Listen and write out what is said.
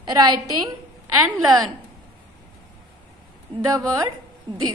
Writing and learn the word this.